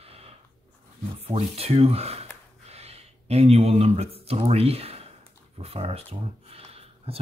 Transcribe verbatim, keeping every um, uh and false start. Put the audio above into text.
Number forty-two, annual number three for Firestorm. That's